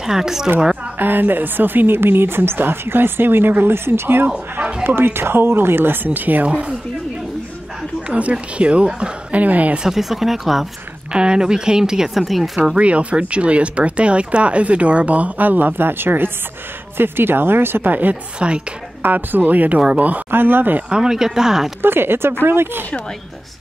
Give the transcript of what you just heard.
Tack store. And Sophie, we need some stuff. You guys say we never listen to you, but we totally listen to you. Those are cute. Anyway, Sophie's looking at gloves. And we came to get something for real for Julia's birthday. Like, that is adorable. I love that shirt. It's $50, but it's like absolutely adorable. I love it. I want to get that. Look, it's a really cute. I like this.